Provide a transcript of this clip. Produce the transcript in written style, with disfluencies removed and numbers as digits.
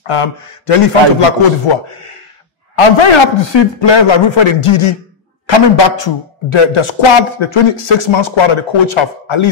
The Elephant of La Côte d'Ivoire. I'm very happy to see players like Wilfred Ndidi coming back to the squad, the 26-man squad that the coach have at least.